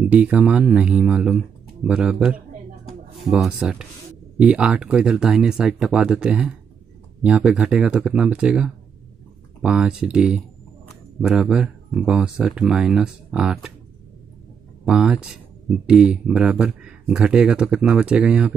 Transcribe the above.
D का मान नहीं मालूम, बराबर 62। ये 8 को इधर दाहिने साइड टपा देते हैं, यहाँ पे घटेगा तो कितना बचेगा 5d बराबर 62 माइनस 8, 5d बराबर घटेगा तो कितना बचेगा यहाँ पे।